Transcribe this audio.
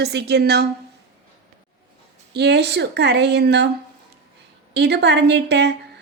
വിശ്വസിക്കുന്നു. യേശു കരയുന്നു. ഇത് പറഞ്ഞിട്ട്.